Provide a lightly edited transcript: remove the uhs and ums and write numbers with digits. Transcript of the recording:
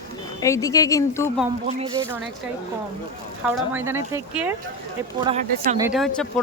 এইদিকে কিন্তু পমপমের রেট অনেকটাই কম হাওড়া ময়দানে থেকে এই পোড়াহাটের সামনে। এটা হচ্ছে।